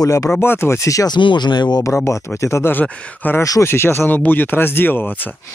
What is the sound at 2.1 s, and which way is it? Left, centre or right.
Speech, left.